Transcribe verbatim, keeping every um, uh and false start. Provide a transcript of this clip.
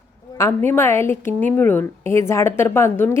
आम्ही मायालेकींनी मिळून हे झाड तर बांधून.